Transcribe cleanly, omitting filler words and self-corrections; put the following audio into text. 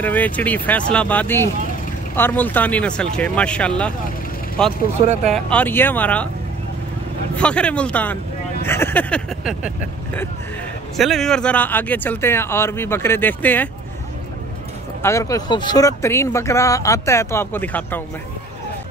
रवेचड़ी, फैसलाबादी और मुल्तानी नस्ल के, माशाल्लाह बहुत खूबसूरत है। और ये हमारा फ़ख्र मुल्तान। चले व्यूअर ज़रा आगे चलते हैं और भी बकरे देखते हैं। अगर कोई खूबसूरत तरीन बकरा आता है तो आपको दिखाता हूँ मैं।